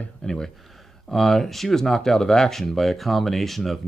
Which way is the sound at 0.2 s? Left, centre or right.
Centre.